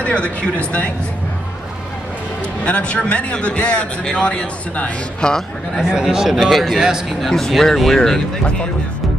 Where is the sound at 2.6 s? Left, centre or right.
Centre.